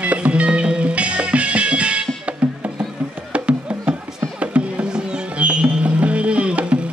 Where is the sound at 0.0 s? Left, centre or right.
Right.